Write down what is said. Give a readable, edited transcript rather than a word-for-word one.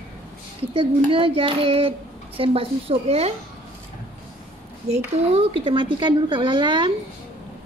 Kita guna jarit sembak susuk ya. Iaitu kita matikan dulu kat dalam.